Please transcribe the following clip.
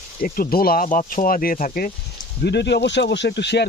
একটু দোলা বা ছোঁয়া দিয়ে থাকে। ভিডিওটি অবশ্যই অবশ্যই একটু শেয়ার।